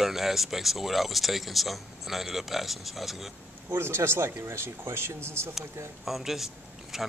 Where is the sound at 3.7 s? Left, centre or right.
Right.